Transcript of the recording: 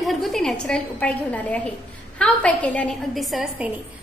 घरगुती नॅचरल उपाय घेऊन आले आहे. हा उपाय केल्याने अगदी सहजतेने.